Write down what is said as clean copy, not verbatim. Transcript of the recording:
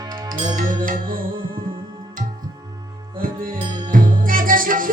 Hare Ram Hare Ram. যা যা সখী।